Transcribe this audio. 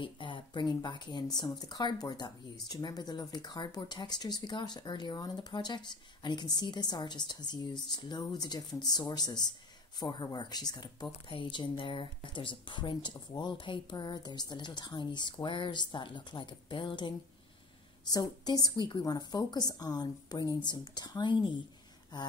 Bringing back in some of the cardboard that we used. Do you remember the lovely cardboard textures we got earlier on in the project? And you can see this artist has used loads of different sources for her work. She's got a book page in there. There's a print of wallpaper. There's the little tiny squares that look like a building. So this week we want to focus on bringing some tiny